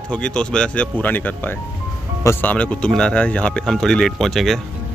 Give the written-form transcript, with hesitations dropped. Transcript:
होगी तो उस वजह से पूरा नहीं कर पाए। और सामने कुतुब मीनार है, यहाँ पे हम थोड़ी लेट पहुँचेंगे।